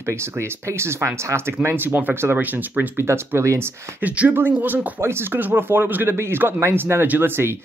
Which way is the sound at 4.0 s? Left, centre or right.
Right.